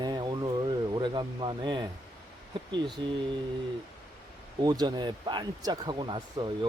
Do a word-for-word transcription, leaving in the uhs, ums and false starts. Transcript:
오늘 오래간만에 햇빛이 오전에 반짝하고 났어요.